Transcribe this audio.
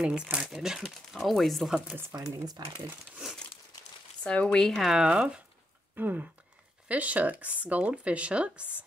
Findings package. I always love this findings package. So we have fish hooks, gold fish hooks.